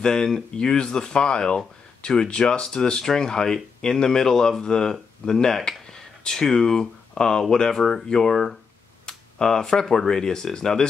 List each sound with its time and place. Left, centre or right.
0.0 s speech: centre